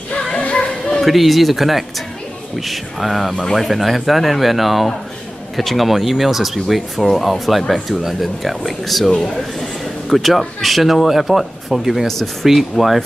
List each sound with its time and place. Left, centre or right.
0.4 s children playing: left
1.0 s a man's voice: centre